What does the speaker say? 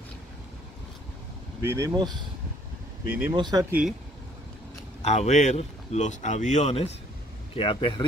Vinimos aquí a ver los aviones que aterrizan.